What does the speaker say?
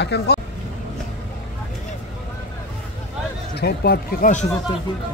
Chop baribki qaşı zaten.